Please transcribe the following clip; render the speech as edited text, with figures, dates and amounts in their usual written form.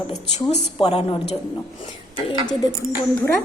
হবে ছুঁচ পরানোর জন্য। তো এই যে দেখুন বন্ধুরা।